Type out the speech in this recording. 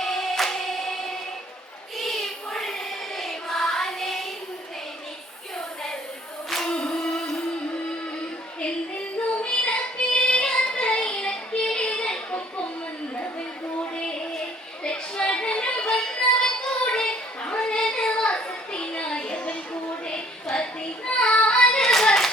ഈ പുള്ളിമാനെ ഇന്നെനിക്കു നൽകുമോ? എന്നെന്നും ഇണപിരിയാത്ത ഇണക്കിളികൾക്കൊപ്പം വന്നവൻ കൂടെ, ലക്ഷ്മണനും വന്നവൻ കൂടെ, കാനനവാസത്തിനായവൻ കൂടെ, 14.